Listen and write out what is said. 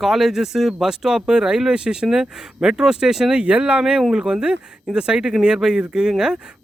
Colleges, bus stop, railway station, metro station எல்லாமே உங்களுக்கு வந்து இந்த சைட்டுக்கு நியர்பை இருக்குங்க.